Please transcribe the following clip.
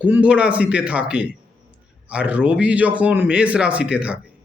কুম্ভ রাশিতে থাকে আর রবি যখন মেষ রাশিতে থাকে।